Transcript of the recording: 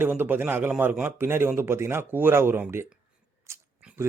வந்து பார்த்திங்கன்னா அகலமாக இருக்கும், பின்னாடி வந்து பார்த்திங்கன்னா கூராக வரும் அப்படியே.